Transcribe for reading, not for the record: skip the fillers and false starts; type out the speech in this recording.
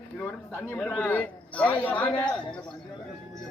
இது ஒரு நிமிஷம் தண்ணி மட்டும் குடி. ஏங்க, இங்க வாங்க.